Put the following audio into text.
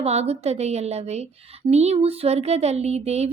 ವಾಗುತ್ತದೆಯಲ್ಲವೇ? ನೀವು ಸ್ವರ್ಗದಲ್ಲಿ ದೇವಿ.